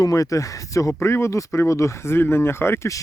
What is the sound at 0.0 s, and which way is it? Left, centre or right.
Speech, left.